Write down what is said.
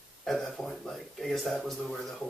At that point, like, I guess that was where the whole